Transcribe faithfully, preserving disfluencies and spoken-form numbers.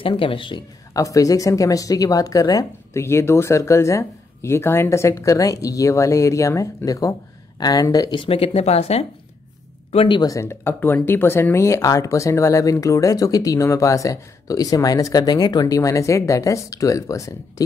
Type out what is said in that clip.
And chemistry. अब physics and chemistry की बात कर रहे हैं तो ये दो सर्कल्स हैं, ये कहाँ इंटरसेक्ट कर रहे हैं, ये वाले एरिया में देखो, एंड इसमें कितने पास हैं, ट्वेंटी परसेंट। अब ट्वेंटी परसेंट में ये आठ परसेंट वाला भी इंक्लूड है जो कि तीनों में पास है, तो इसे माइनस कर देंगे, twenty minus eight that is twelve percent, ठीक।